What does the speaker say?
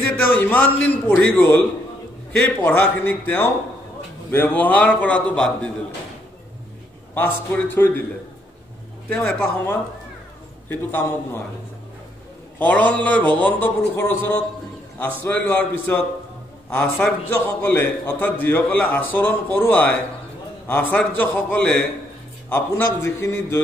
যে তেওঁ ইমান দিন পঢ়ি গ'ল, সেই পঢ়াখিনিক তেওঁ ব্যৱহাৰ কৰাটো বাদ দি দিলে, পাছ কৰি থৈ দিলে। তেওঁ এটা সময়ত সেইটো কামত নোৱাৰে। শৰণ লৈ ভগৱন্ত পুৰুষৰ ওচৰত আশ্ৰয় লোৱাৰ পিছত আচাৰ্যসকলে, অৰ্থাৎ যিসকলে আচৰণ কৰোৱায়, আচাৰ্যসকলে আপোনাক যিখিনি